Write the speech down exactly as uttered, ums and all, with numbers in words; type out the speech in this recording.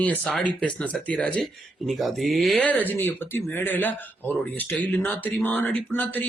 சாடி பேசின சத்யராஜ் இன்னைக்கு அதே ரஜினியை பத்தி மேடையில அவருடைய ஸ்டைல் என்ன தெரியுமா, நடிப்புன்னா தெரியுமா.